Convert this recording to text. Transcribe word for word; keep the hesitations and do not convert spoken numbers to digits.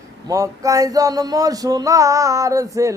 মক্কায় জন্ম সোনার ছেলে।